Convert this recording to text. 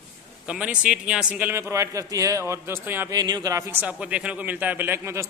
Company seat यहाँ single में provide करती है। और दोस्तों यहाँ पे न्यू ग्राफिक्स आपको देखने को मिलता है ब्लैक में। दोस्तों।